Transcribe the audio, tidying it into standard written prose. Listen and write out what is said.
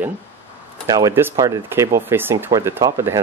Now with this part of the cable facing toward the top of the